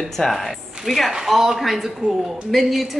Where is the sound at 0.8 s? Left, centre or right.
Centre.